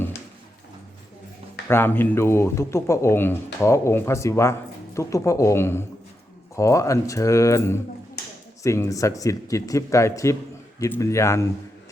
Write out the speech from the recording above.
พราหมณ์ฮินดูทุกๆพระองค์ ขอองค์พระศิวะทุกๆพระองค์ ขออัญเชิญ สิ่งศักดิ์สิทธิ์จิตทิพย์กายทิพย์จิตวิญญาณ